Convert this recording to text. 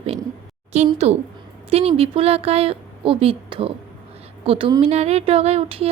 কিন্তু তিনি বিপুলাকায় ও বৃদ্ধ। কুতুব মিনারের ডগায় উঠিয়া।